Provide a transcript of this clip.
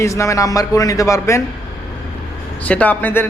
নিজ নামে নাম্বার করে নিতে পারবেন, সেটা আপনাদের।